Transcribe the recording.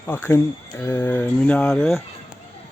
Bakın minare.